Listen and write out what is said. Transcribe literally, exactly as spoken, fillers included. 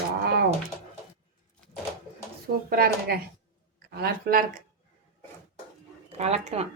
Wow, சூப்பராக இருக்குங்க, கலர்ஃபுல்லாக இருக்குது. கலக்கலாம்.